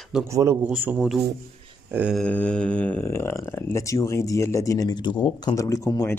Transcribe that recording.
Donc voilà grosso modo la théorie ديال la dynamique de groupe. كنضرب لكم موعد.